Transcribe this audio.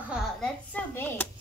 That's so big.